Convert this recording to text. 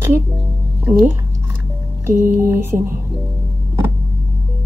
Ni di sini.